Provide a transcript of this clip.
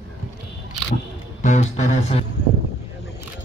तो उस तरह से।